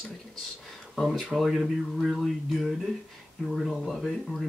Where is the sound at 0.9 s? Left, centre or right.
Centre.